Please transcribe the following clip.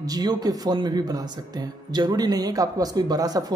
जियो के फ़ोन में भी बना सकते हैं। ज़रूरी नहीं है कि आपके पास कोई बड़ा सा फ़ोन।